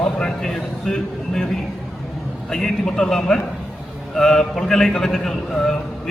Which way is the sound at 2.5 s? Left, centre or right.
Centre.